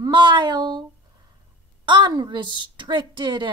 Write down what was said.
Mile, unrestricted.